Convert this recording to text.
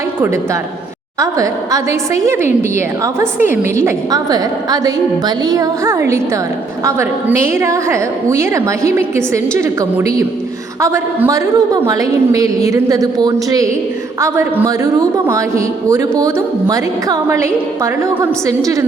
கொடுத்தார். அவர் அதை செய்ய வேண்டிய அவசியமில்லை. அவர் அதை பலியாக அளித்தார். அவர் நேராக உயர மகிமைக்கு சென்றிருக்க முடியும். அவர் மறுரூப மலையின் மேல் இருந்தது போன்றே அவர் மறுரூபமாகி ஒருபோதும் மரிக்காமலே பரலோகம் சென்றிருந்த.